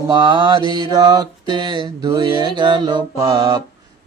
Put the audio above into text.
তোমারই রক্তে ধুয়ে গেল পাপ।